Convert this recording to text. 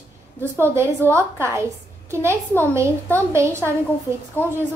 Dos poderes locais, que nesse momento também estavam em conflitos com os jesuítas.